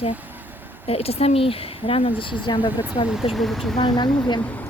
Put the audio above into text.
I czasami rano gdzieś jeździłam we Wrocławiu, też było wyczuwalne, ale mówię,